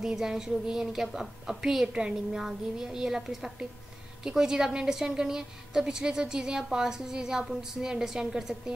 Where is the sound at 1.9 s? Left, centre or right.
Centre.